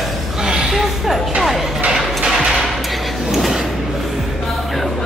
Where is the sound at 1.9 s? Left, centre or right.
Centre.